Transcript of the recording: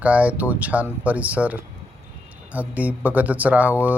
काय तो छान परिसर, अगदी बघतच राहावं.